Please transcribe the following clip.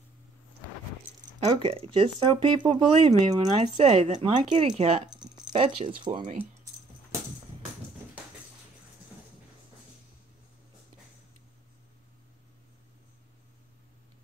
Okay, just so people believe me when I say that my kitty cat fetches for me.